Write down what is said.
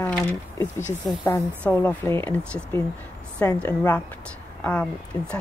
It's just been so lovely, and it's just been sent and wrapped in such